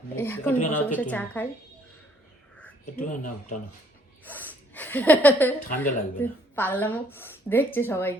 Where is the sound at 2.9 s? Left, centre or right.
Left.